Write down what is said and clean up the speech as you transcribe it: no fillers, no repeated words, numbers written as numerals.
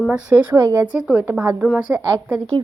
মাস শেষ হয়ে গেছে, তো এটা ভাদ্র মাসের 1 তারিখে।